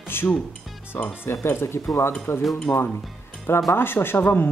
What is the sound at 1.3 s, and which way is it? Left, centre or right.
Speech, left.